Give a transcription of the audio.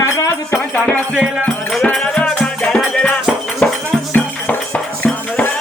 రాజు కాంచనశీల.